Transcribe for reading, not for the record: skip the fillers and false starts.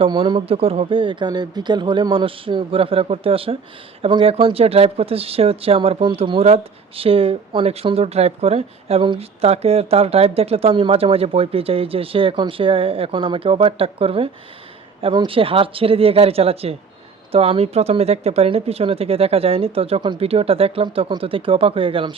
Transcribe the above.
মনোমুগ্ধকর হবে। এখানে বিকেল হলে মানুষ ঘোরাফেরা করতে আসে। এবং এখন যে ড্রাইভ করতেছে সে হচ্ছে আমার বন্ধু মুরাদ। সে অনেক সুন্দর ড্রাইভ করে এবং তার ড্রাইভ দেখলে তো আমি মাঝে মাঝে ভয় পেয়ে যাই যে সে এখন আমাকে ওভারটেক করবে এবং সে হাত ছেড়ে দিয়ে গাড়ি চালাচ্ছে। তো আমি প্রথমে দেখতে পারিনি, পিছনে থেকে দেখা যায়নি। তো যখন ভিডিওটা দেখলাম তখন তো দেখে অবাক হয়ে গেলাম।